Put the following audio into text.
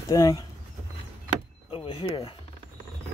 Thing over here.